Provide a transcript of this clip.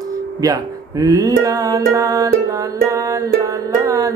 بیا لا لا لا لا لا لا.